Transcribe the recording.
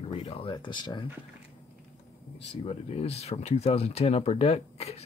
Read all that this time. You see what it is. From 2010 Upper Deck.